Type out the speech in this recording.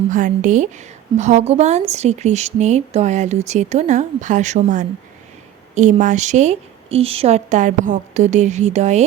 ব্রহ্মাণ্ডে ভগবান শ্রীকৃষ্ণের দয়ালু চেতনা ভাসমান। এ মাসে ঈশ্বর তার ভক্তদের হৃদয়ে।